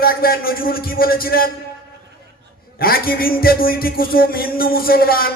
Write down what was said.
রাখবেন, নজরুল কি বলেছিলেন? একই বৃন্তে দুইটি কুসুম, হিন্দু মুসলমান।